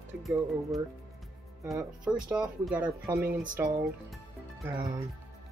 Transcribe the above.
To go over. First off, we got our plumbing installed.